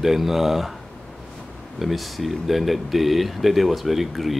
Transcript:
Then let me see. Then that day was very green.